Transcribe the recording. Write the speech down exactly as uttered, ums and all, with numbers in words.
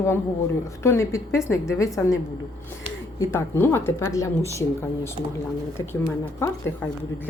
Вам говорю, хто не підписник, дивитися не буду. І так, ну а тепер для мужчин, звісно, гляну. Такі в мене карти, хай будуть.